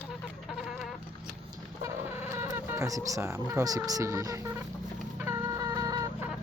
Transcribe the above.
93 94